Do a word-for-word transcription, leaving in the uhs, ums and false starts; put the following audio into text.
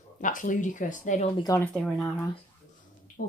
That's ludicrous. They'd all be gone if they were in our house.